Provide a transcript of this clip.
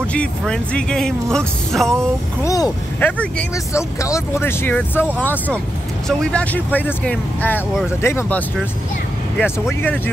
Frenzy game looks so cool. Every game is so colorful this year. It's so awesome. So we've actually played this game at, where was it, Dave & Buster's? Yeah. Yeah, so what you gotta do